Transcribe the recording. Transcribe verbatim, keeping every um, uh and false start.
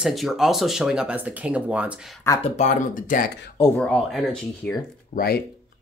Since you're also showing up as the King of Wands at the bottom of the deck, overall energy here, right?